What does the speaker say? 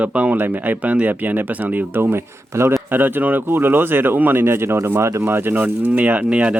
ပန်းဝင်လိုက်မယ်။အဲ့ပန်းတွေကပြန်တဲ့ပိုက်ဆံလေးကိုသုံးမယ်ဘယ်လောက်အဲ့တော့ကျွန်တော်တို့ခုလောလောဆယ်တော့ဥပမာအနေနဲ့ကျွန်တော်ဒီမှာကျွန်တော်200 200တ